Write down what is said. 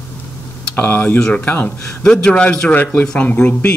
user account that derives directly from group B.